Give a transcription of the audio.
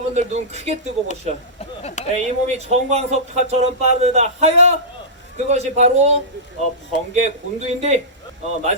여러분들 눈 크게 뜨고 보셔. 예, 이 몸이 정광석화처럼 빠르다 하여 그것이 바로 번개 곤두인데.